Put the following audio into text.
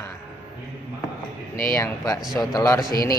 Ini yang bakso telur sini.